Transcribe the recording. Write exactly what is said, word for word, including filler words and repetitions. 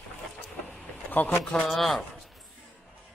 ขอบคุณครับ。